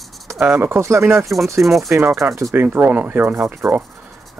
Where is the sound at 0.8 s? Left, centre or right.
Right.